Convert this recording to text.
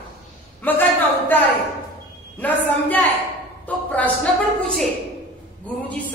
મગજમાં ઉતારે, ન સમજાય તો પ્રશ્ન પણ પૂછે. ગુરુજી.